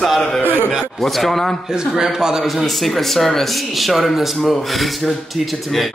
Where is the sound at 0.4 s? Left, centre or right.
Right.